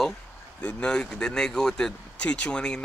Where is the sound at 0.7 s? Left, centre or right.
Centre.